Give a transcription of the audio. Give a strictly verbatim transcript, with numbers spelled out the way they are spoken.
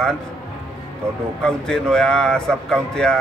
Tondu kaunti ĩno ya sub county ya.